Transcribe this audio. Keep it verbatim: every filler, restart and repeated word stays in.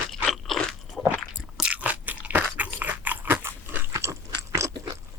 (no speech)